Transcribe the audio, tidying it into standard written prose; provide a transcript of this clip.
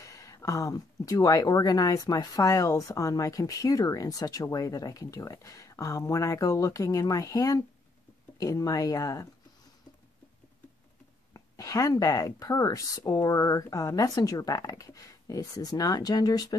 Do I organize my files on my computer in such a way that I can do it? When I go looking in my handbag, purse, or messenger bag, this is not gender specific.